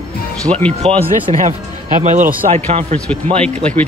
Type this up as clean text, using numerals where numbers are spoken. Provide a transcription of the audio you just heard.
So let me pause this and have my little side conference with Mike like we